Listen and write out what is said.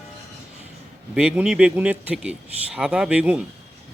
বেগুনি বেগুনের থেকে সাদা বেগুন।